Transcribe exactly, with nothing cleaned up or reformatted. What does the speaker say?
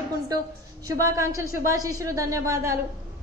కోరుకుంటూ శుభాకాంక్షలు, శుభాశీస్సులు, ధన్యవాదాలు.